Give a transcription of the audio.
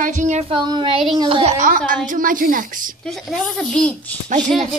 Charging your phone, writing a letter. Okay, I'm doing my turn next. That was a beach. My turn next.